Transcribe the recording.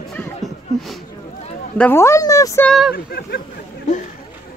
Довольна вся?